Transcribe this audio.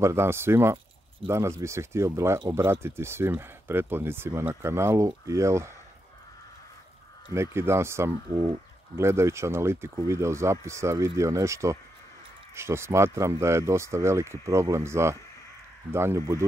Dobar dan svima. Danas bi se htio obratiti svim pretplatnicima na kanalu, jer neki dan sam u gledajući analitiku video zapisa vidio nešto što smatram da je dosta veliki problem za daljnju budućnost.